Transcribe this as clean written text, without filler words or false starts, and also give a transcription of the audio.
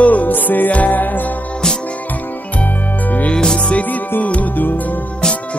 Você é. Eu sei de tudo.